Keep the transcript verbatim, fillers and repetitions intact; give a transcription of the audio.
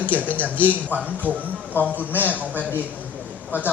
เกียรติเป็นอย่างยิ่งขวัญถุงกองทุนแม่ของแผ่นดิน ประจำ